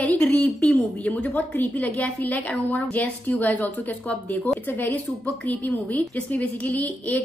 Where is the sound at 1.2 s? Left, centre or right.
Centre.